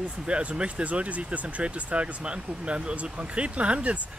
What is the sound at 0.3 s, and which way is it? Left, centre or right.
Speech, right.